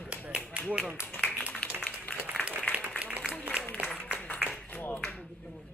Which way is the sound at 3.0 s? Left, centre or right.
Right.